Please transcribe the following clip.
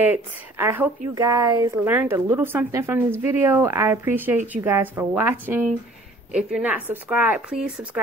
I hope you guys learned a little something from this video. I appreciate you guys for watching. If you're not subscribed, please subscribe.